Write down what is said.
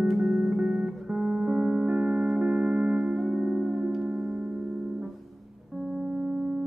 (no speech)